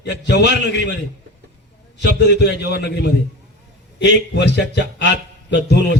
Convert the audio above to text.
या जव्हार नगरीमध्ये शब्द देतो, या जव्हार नगरीमध्ये एक वर्षाच्या आत किंवा 2 वर्ष.